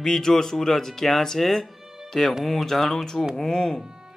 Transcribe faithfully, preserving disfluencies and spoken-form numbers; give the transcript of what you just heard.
બીજો સૂરજ ક્યાં છે તે હું જાણું છું, હું.